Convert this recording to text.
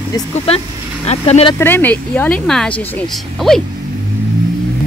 Desculpa a câmera tremer. E olha a imagem, gente. Ui!